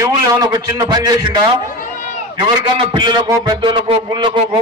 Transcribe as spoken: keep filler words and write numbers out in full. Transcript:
ఊళ్ళో ఏమైనా ఒక చిన్న పని చేసిండా? ఎవరికన్నా పిల్లలకో పెద్దోళ్ళకో గుళ్ళకో.